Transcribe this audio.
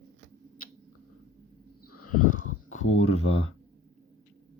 Kurwa.